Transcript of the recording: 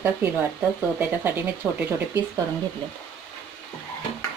Feel वाटतं. सो त्याच्यासाठी मी छोटे छोटे पीस करून घेतले.